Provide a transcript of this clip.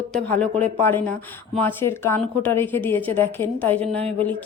করতে ভালো করে পারে না, মাছের কান খোঁটা রেখে দিয়েছে দেখেন। তাই জন্য আমি বলি।